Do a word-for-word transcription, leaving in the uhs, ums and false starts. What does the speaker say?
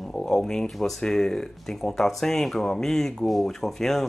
Alguém que você tem contato sempre, um amigo de confiança.